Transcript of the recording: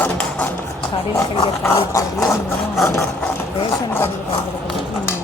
கடையில் கிடைக்கிற கல்லுப்பு நீங்கள் வந்து ரேஷன் கடையில் கிடைக்கிற கல்லுப்பு நீங்கள்.